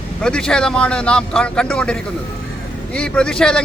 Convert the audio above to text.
പ്രതിഷേധമാണ് നാം കണ്ടുകൊണ്ടിരിക്കുന്നത്. ഈ പ്രതിഷേധ.